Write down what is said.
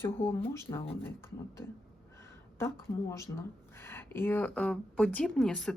Цього можна уникнути? Так, можна. І подібні